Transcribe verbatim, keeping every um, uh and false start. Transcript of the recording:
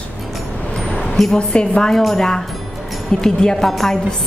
E você vai orar e pedir a Papai do